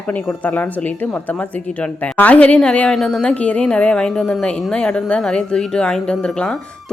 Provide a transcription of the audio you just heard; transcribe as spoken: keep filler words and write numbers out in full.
பண்ணி கொடுத்துடலான்னு சொல்லிட்டு மொத்தமாக தூக்கிட்டு வந்துட்டேன். காய்கறியும் நிறையா வாங்கிட்டு வந்திருந்தேன், கீரையும் நிறையா வாங்கிட்டு வந்திருந்தேன். இன்னும் இடம் இருந்தால் நிறைய தூக்கிட்டு வாங்கிட்டு வந்திருக்கலாம்.